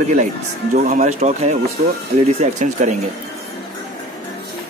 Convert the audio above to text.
की लाइट्स जो हमारे स्टॉक है उसको LED से एक्सचेंज करेंगे।